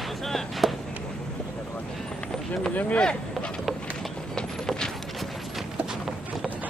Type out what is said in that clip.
準備準備。